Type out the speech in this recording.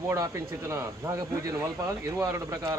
ಬೋಡ ಪಿಂಚಿತನ ನಾಗಪೂಜೆಯನ್ನು ಮಲ್ಪಾಲ್ ಇರುವಾರಡು ಪ್ರಕಾರ.